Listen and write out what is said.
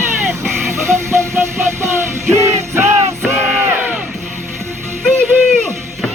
빵빵빵빵빵 김창수! 누구?